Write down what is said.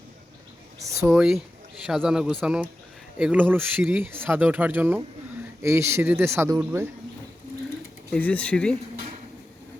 সই সাজানো গুছানো। এগুলো হলো সিঁড়ি ছাদে ওঠার জন্য। এই সিঁড়িতে ছাদে উঠবে। এই যে সিঁড়ি।